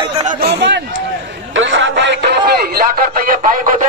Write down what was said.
दिलशाद भाई ट्रॉफी लाकर तैयब भाई को दे।